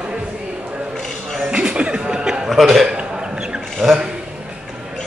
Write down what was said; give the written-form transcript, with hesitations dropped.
Kenapa deh? Hah?